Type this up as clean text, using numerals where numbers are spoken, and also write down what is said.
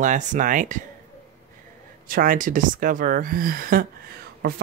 Last night, trying to discover or